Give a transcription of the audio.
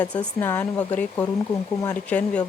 त्याचं स्नान वगैरे करून कुंकुमार्चन.